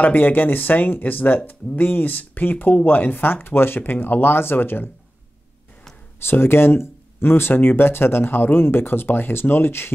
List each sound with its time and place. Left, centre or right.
0.0 s speech: left
6.1 s speech: left